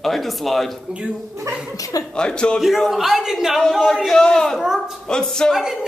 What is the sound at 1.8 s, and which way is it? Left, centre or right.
Speech, left.